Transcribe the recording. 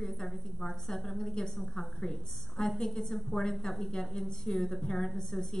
With everything Mark said, but I'm going to give some concretes. I think it's important that we get into the parent association.